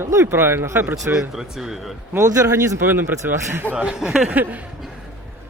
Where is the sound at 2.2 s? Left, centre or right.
Right.